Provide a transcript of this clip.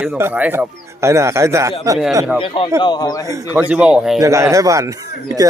ต้องขายครับ ขายหน้าขายตา แม่นครับ เขาสิเว้าให้ อยากขายไทบ้าน แก